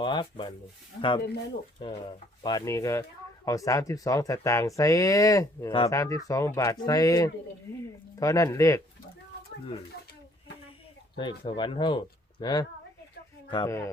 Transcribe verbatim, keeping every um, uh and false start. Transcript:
อกบาดนี้ ครับ เล่นไหมลูก เออบาทนี้ก็เอาสามสิบสองสตางค์ใส่ ครับ สามสิบสองบาทใส่เท่านั้นเลขอืมเลขสวรรค์เฮานะ ครับ เออ